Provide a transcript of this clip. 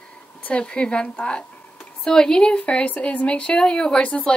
to prevent that. So what you do first is make sure that your horse's